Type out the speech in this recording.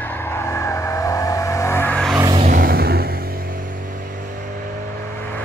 (no speech)